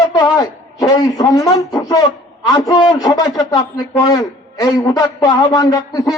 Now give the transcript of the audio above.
হয় সেই সম্মান সূচক আচরণ সবার সাথে আপনি করেন, এই উদাত্ত আহ্বান রাখতেছি।